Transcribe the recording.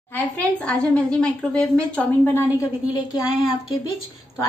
Hi friends, आज हम LG microwave में चाउमीन बनाने का विधि लेके आए हैं आपके बीच। तो।